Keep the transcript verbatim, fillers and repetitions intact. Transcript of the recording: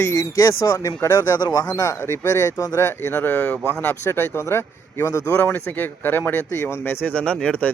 In case ನಿಮ್ಮ ಕಡೆಯವ್ರದ್ದು ಯಾವ್ದಾದ್ರು ವಾಹನ ರಿಪೇರಿ ಆಯಿತು ಅಂದರೆ, ಏನಾದ್ರು ವಾಹನ ಅಪ್ಸೆಟ್ ಆಯಿತು ಅಂದರೆ, ಈ ಒಂದು ದೂರವಾಣಿ ಸಂಖ್ಯೆಗೆ ಕರೆ ಮಾಡಿ ಅಂತ ಈ ಒಂದು ಮೆಸೇಜನ್ನು ನೀಡ್ತಾ ಇದ್ದೀನಿ.